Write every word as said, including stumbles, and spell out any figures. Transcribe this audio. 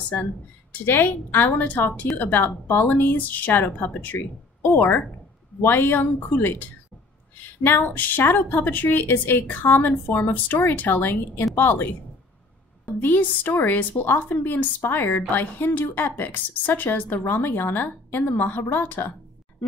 Today, I want to talk to you about Balinese shadow puppetry, or Wayang Kulit. Now, shadow puppetry is a common form of storytelling in Bali. These stories will often be inspired by Hindu epics such as the Ramayana and the Mahabharata.